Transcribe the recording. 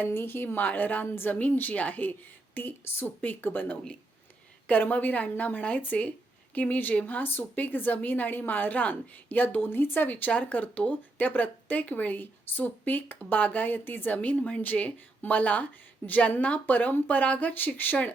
त्यांनी ही माळरान जमीन जी आहे ती सुपीक बनवली. कर्मवीर अण्णा म्हणायचे की मी जेव्हा सुपीक जमीन आणि माळरान या दोन्हीचा विचार करतो, त्या प्रत्येक वेळी सुपीक बागायती जमीन म्हणजे मला ज्यांना परंपरागत शिक्षण.